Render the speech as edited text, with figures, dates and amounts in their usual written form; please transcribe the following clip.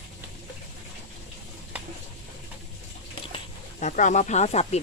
แล้วก็เอามะพร้าวสับปิด